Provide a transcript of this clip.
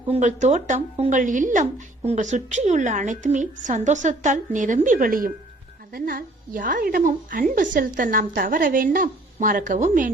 உங்கள் தோட்டம், உங்கள் இல்லம், உங்கள் சுற்றியுள்ள அனைத்துமே சந்தோஷத்தால் நிரம்பி வழியும். அதனால் யாரிடமும் அன்பு செலுத்த நாம் தவற வேண்டாம், மறக்கவும் வேண்டாம்.